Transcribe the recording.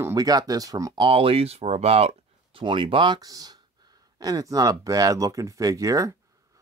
We got this from Ollie's for about 20 bucks, and it's not a bad looking figure.